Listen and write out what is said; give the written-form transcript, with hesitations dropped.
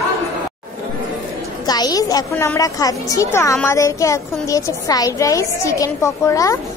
Guys, এখন আমরা খাচ্ছি। তো আমাদেরকে এখন দিয়েছে fried rice, chicken pakora.